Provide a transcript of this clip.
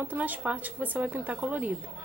Quanto nas partes que você vai pintar colorido.